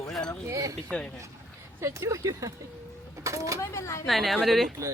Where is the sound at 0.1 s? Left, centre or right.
Centre.